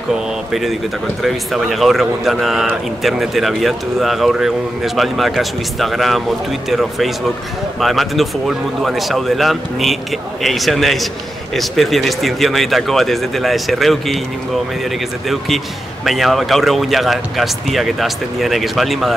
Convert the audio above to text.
Periodikoetako entrevista, baina gaur egun dana internetera bilatu da, gaur egun ez baldin badakazu Instagram o Twitter o Facebook, ba, ematen du futbol munduan ez zaudela, ni izan naiz especie en extinción horietako bat, ez detela ezer euki, inongo mediorik ez dut euki, baina gaur egun ja gaztiak eta hasten dianek ez baldin.